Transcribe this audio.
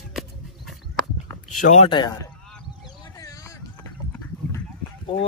Shot है यार।